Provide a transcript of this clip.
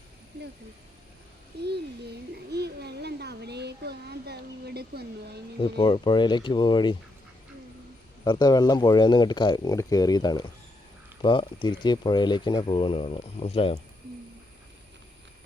ഈ ഇല്ലേ, ഈ വെള്ളം എന്താ അവിടേക്ക് വന്നാ, ഇവിടേക്ക് വന്നു? ഇത് പുഴയിലേക്ക് പോവാടി. അടുത്ത വെള്ളം പുഴയിൽ നിന്ന് ഇങ്ങോട്ട് കയറിയതാണ്. അപ്പോൾ തിരിച്ച് പുഴയിലേക്ക് തന്നെ പോവാണ് വെള്ളം. മനസ്സിലായോ?